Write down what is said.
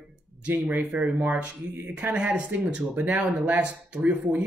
January, February, March, it kind of had a stigma to it. But now in the last 3 or 4 years,